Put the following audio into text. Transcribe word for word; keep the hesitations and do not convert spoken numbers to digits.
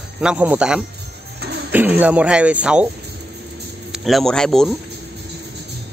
năm không một tám, L một hai sáu, L một hai bốn.